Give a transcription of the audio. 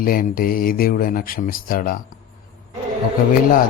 అంటే ఏ దేవుడైనా క్షమిస్తాడా? ఒకవేళ.